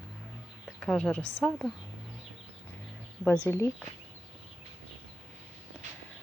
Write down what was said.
Така вже розсада, базилік.